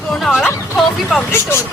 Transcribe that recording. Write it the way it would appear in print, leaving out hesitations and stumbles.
സ്പൂണോളം coffee powder ഇട്ട് കൊടുക്കാം.